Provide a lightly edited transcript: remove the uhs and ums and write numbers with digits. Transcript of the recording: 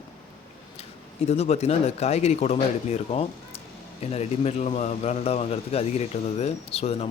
இது வந்து பார்த்திங்கன்னா இந்த காய்கறி கூடமாக ரெடி பண்ணியிருக்கோம். ஏன்னா ரெடிமேடில் நம்ம பிராண்டடாக வாங்குறதுக்கு அதிக ரேட் இருந்தது. ஸோ அதை நம்ம.